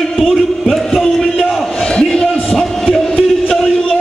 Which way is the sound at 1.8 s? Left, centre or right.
Centre.